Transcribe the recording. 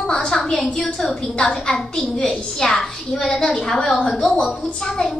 华唱片 YouTube 频道去按订阅一下，因为在那里还会有很多我独家的影。